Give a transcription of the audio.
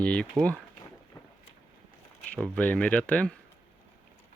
Лінійку, щоб виміряти.